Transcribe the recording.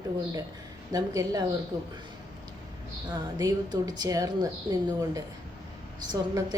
കൊണ്ട് നമുക്കെല്ലാവർക്കും ദൈവത്തോട് ചേർന്ന് നിന്നുകൊണ്ട് സ്വർണത്തെ.